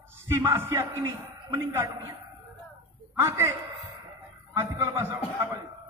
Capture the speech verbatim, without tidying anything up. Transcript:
Si maksiat ini meninggal dunia. Mati. Mati kalau bahasa apa?